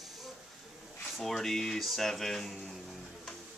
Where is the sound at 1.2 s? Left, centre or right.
Centre.